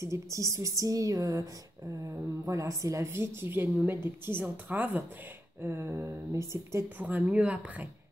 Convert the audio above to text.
des petits soucis, voilà, c'est la vie qui vient nous mettre des petits entraves, mais c'est peut-être pour un mieux après.